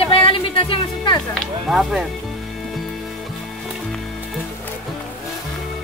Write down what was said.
¿Le pega la invitación a su casa? Ah, pues.